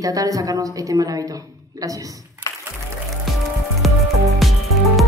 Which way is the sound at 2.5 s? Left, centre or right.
Left.